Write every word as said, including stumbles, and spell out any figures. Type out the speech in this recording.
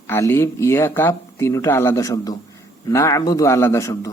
আলিফ, ইয়া, cup তিনটা আলাদা শব্দ, না আবুদু আলাদা শব্দ।